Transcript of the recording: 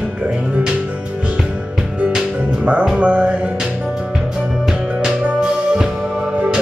Dreams in my mind.